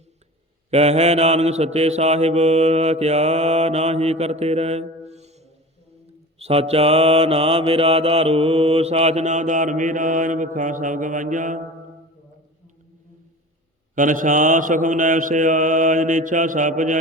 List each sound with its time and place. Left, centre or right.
0.7 s mantra: right
13.9 s mantra: right